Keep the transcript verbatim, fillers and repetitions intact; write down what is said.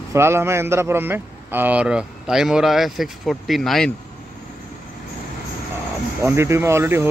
फिलहाल हमें इंदिरापुरम में और टाइम हो रहा है six forty nine. On duty में ऑलरेडी हो।